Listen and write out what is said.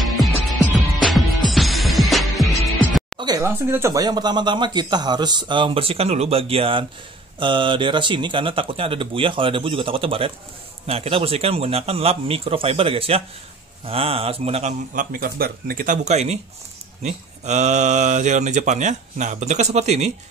Oke, langsung kita coba. Yang pertama-tama kita harus membersihkan dulu bagian daerah sini karena takutnya ada debu ya. Kalau ada debu juga takutnya baret. Nah, kita bersihkan menggunakan lap microfiber guys ya. Nah, harus menggunakan lap microfiber. Nah, kita buka ini. Nih, Zerone Japannya. Nah, bentuknya seperti ini.